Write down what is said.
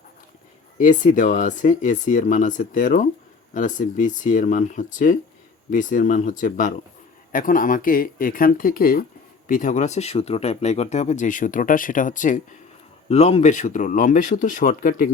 AC দেওয়া আছে, AC এর মান আছে 13, আর আছে বিসি এর মান হচ্ছে 12। এখন আমাকে এখান থেকে পিথাগোরাসের সূত্রটা অ্যাপ্লাই করতে হবে। যে সূত্রটা সেটা হচ্ছে লম্বের সূত্র। লম্বের সূত্র শর্টকাট।